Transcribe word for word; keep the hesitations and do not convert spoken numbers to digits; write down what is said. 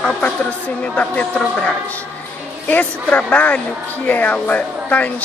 Ao patrocínio da Petrobras. Esse trabalho que ela está.